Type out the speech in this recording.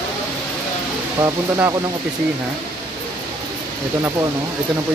Papunta na ako ng opisina. Ito na po, no? Ito na po.